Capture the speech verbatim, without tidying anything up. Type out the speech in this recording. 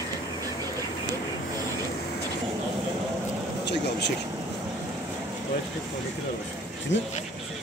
Çek abi çek. Kimin?